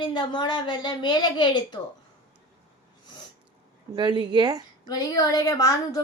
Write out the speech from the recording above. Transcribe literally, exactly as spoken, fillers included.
ಮೋಡವೆಲ್ಲ ಮೇಲಕ್ಕೇಳಿತು. ಗಳಿಗೆ. ಗಳಿಗೆಯೊಳಗೆ ಬಾನು.